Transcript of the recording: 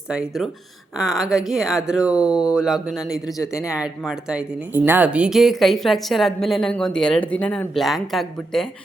ಇದ್ದರು. ಹಾಗಾಗಿ ಅದ್ರ ವ್ಲಾಗ್ನು ನಾನು ಇದ್ರ ಜೊತೆನೇ ಆ್ಯಡ್ ಮಾಡ್ತಾ ಇದ್ದೀನಿ. ಇನ್ನು ಅವಿಗೆ ಕೈ ಫ್ರ್ಯಾಕ್ಚರ್ ಆದಮೇಲೆ ನನಗೊಂದು 2 ದಿನ ನಾನು ಬ್ಲ್ಯಾಂಕ್ ಆಗಿಬಿಟ್ಟೆ.